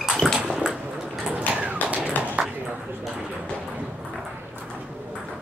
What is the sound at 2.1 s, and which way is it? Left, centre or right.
Ping, left.